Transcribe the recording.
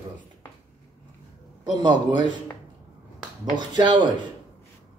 Pomogłeś, bo chciałeś.